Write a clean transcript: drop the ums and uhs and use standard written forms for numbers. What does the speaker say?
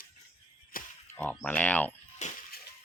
ออกมาแล้ว